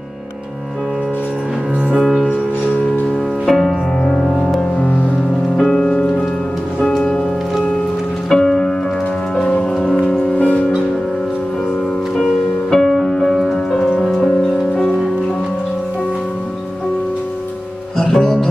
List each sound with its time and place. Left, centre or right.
1.9 s music: centre
3.4 s music: centre
4.6 s music: left
5.6 s music: centre
8.3 s music: centre; by 10.6 s left
12.2 s music: centre
17.9 s music: centre